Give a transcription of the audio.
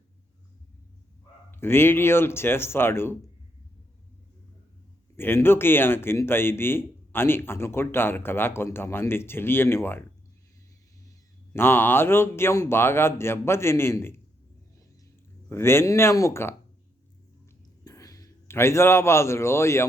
వీడియోలు చేస్తాడు, ఎందుకు ఈయనకి ఇంత ఇది అని అనుకుంటారు కదా కొంతమంది తెలియని వాళ్ళు. నా ఆరోగ్యం బాగా దెబ్బతినింది. వెన్నెముక హైదరాబాదులో.